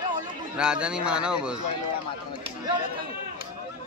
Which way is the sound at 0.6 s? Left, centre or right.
Centre.